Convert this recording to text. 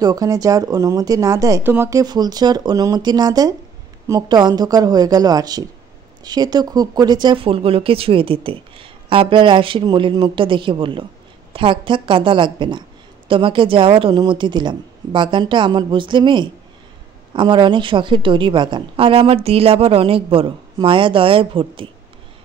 ওখানে যাওয়ার অনুমতি না দেয়, তোমাকে ফুল ছোঁয়ার অনুমতি না দেয়? মুখটা অন্ধকার হয়ে গেল আরশির। সে তো খুব করে চায় ফুলগুলোকে ছুঁয়ে দিতে। আবরার আরশির মলিন মুখটা দেখে বলল, থাক থাক, কাঁদা লাগবে না, তোমাকে যাওয়ার অনুমতি দিলাম। বাগানটা আমার, বুঝলে মেয়ে, আমার অনেক শখের তৈরি বাগান, আর আমার দিল আবার অনেক বড়, মায়া দয়ায় ভর্তি।